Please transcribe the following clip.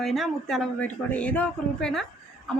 అయినా ముత్యాలమ్మ పెట్టుకోవడం ఏదో ఒక రూపేణా.